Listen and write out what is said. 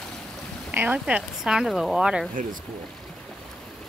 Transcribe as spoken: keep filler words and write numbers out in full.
I like that sound of the water. It is cool.